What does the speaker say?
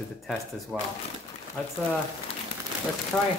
To the test as well. Let's try.